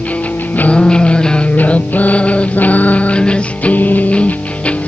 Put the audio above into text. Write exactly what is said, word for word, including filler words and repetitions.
On a rope of honesty.